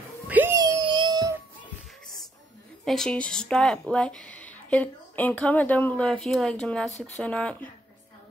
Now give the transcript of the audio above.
Peace. Make sure you subscribe, like, hit, and comment down below if you like gymnastics or not.